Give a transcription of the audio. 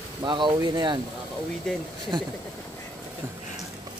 Makakauwi na yan. Makakauwi din.